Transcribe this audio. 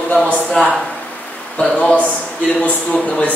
Vai mostrar para nós, e Ele mostrou para Moisés.